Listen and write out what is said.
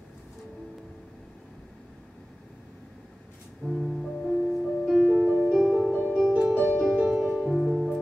(no speech)